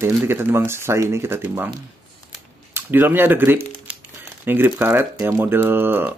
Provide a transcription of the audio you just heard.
Ini kita timbang selesai, ini kita timbang. Di dalamnya ada grip. Ini grip karet ya, model.